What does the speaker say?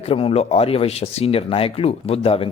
కార్యక్రమంలో ఆర్యవైశ్య సీనియర్ నాయకులు బుద్ధా.